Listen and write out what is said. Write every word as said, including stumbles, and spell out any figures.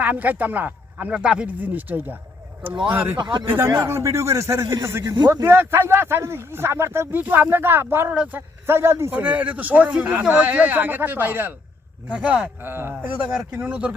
আমি খাইতাম না, আপনার দাফির জিনিসটা এটা। আরে এটা আমি এখন ভিডিও করে ছেড়ে দিতেছে কিন্তু। ও দিয়ে চাইরা চাইরা দিছে, আমার তো বিটু আপনার গা বড় চাইরা দিছে। ওরে, এটা তো শরম ও চিনিতে ও দিয়েছে আমার কাছে। ভাইরাল। কাকা, এটা টাকার কিনুনো দরকার।